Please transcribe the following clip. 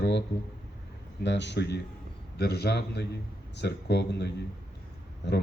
Народу нашої державної церковної громади.